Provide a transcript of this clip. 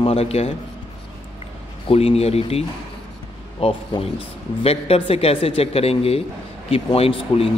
हमारा क्या है? Collinearity of points. Vector से कैसे चेक करेंगे कि पॉइंट्स कोलिनियर?